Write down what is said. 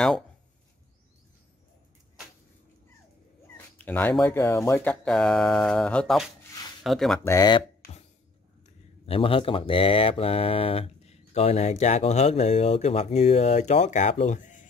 Hồi nãy mới cắt hớt tóc, hớt cái mặt đẹp. Nãy mới hớt cái mặt đẹp là coi nè, cha con hớt này cái mặt như chó cạp luôn.